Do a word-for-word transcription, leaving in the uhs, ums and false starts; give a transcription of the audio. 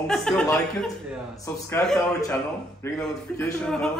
Still like it. Yeah. Subscribe to our channel, ring the notification bell.